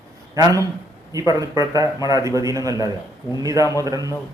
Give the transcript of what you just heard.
ഞാനൊന്നും ഈ പറഞ്ഞ ഇപ്പോഴത്തെ മഠാധിപതിനൊന്നല്ലാതെ ഉണ്ണി ദാമോദരൻ എന്ന്.